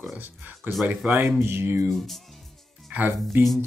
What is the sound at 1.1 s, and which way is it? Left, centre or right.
Speech, right.